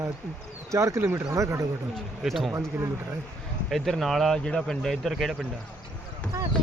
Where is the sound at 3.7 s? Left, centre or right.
Centre.